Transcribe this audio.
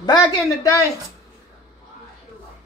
Back in the day,